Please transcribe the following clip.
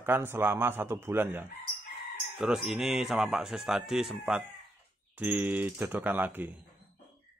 Selama 1 bulan ya. Terus ini sama Pak Sis tadi sempat dijodohkan lagi.